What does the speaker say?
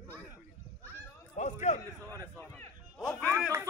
Baskı. Var ya sağdan. Aferin.